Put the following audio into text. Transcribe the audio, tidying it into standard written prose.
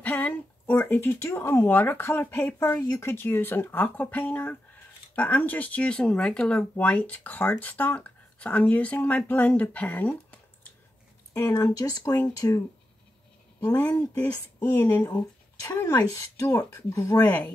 Pen, or if you do on watercolor paper, you could use an aquapainter, but I'm just using regular white cardstock. So I'm using my blender pen, and I'm just going to blend this in and turn my stork gray.